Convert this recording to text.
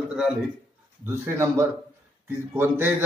आली. दुसरी नंबर की कोणत्याही.